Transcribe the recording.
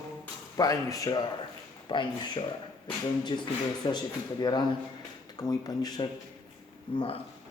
Punisher, Punisher. Jak byłem dzieckiem, byłem strasznie tym podjarany, tylko mój Punisher ma.